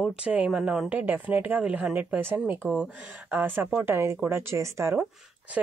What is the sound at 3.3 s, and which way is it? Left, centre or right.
Speech, right.